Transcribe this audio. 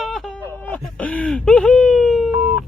우후.